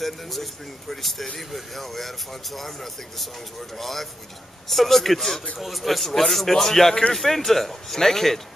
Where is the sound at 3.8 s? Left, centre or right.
Centre.